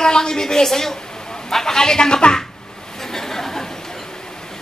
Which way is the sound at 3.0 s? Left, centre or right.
Centre.